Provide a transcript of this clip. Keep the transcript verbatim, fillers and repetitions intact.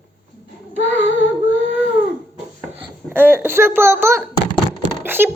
Барабан. Е, Барабан.